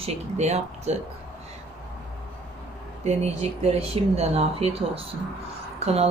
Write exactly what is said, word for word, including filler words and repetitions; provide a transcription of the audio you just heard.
Şekilde yaptık. Deneyeceklere şimdiden afiyet olsun. Kanal